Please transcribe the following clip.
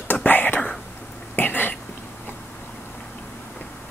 The batter in it.